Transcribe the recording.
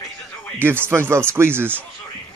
Give SpongeBob squeezes.